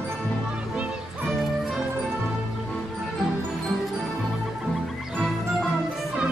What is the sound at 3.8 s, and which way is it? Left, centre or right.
Music, centre.